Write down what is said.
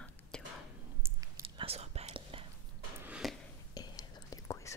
Un attimo la sua pelle e so di qui.